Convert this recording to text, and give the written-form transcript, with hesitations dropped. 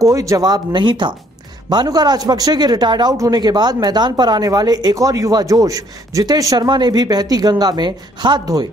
कोई जवाब नहीं था। भानुका राजपक्षे के रिटायर्ड आउट होने के बाद मैदान पर आने वाले एक और युवा जोश जितेश शर्मा ने भी बहती गंगा में हाथ धोए।